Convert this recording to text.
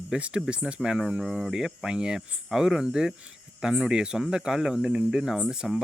Best business மேனுடைய பையன். அவர் வந்து தன்னுடைய சொந்த காலில் வந்து நின்று நான் வந்து.